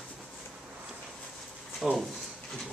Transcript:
Oh.